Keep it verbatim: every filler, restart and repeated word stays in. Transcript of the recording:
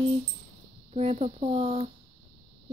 Grandpapa.